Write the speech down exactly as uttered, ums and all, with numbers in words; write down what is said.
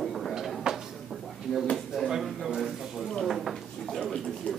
You know, we spent the last couple of times.